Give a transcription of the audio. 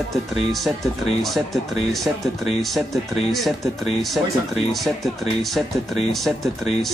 7 3 7 3 7 3 7 3 7 3 7 3 7 3 7 3 7 3 7 3.